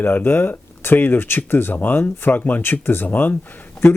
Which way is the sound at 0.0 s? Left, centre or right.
Left.